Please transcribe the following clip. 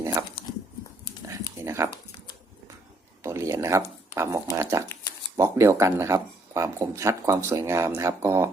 นะครับ นี่นะครับ ตัวเหรียญนะครับปั๊มออกมาจากบล็อกเดียวกันนะครับ ความคมชัดความสวยงามนะครับ ก็